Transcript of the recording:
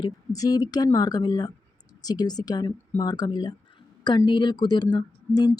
ജീവിക്കാൻ മാർഗമില്ല, ചികിത്സിക്കാനും മാർഗമില്ല. കണ്ണീരിൽ കുതിർന്ന.